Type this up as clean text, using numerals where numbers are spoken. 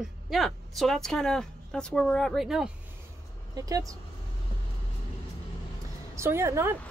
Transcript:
Yeah, so that's where we're at right now. Hey, kids. So yeah, not